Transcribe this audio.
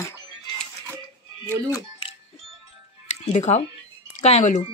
गोलू। दिखाओ, कहाँ है गोलू?